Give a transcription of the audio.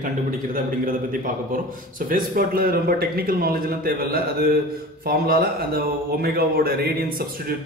கண்டுபிடிக்கிறது அப்படிங்கிறத பற்றி பார்க்க போகிறோம். ஸோ ஃபேஸ் பிளாட்ல ரொம்ப டெக்னிக்கல் நாலேஜ்லாம் தேவையில்லை. அது ஃபார்முலால அந்த ஒமேகாவோட ரேடியன் சப்ஸ்டிடியூட்.